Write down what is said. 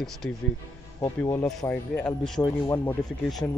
TV. Hope you all are fine. Today I'll be showing you one modification.